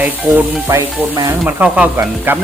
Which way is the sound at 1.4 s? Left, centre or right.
Right.